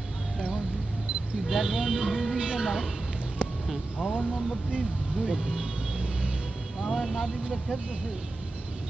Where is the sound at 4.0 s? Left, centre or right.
Centre.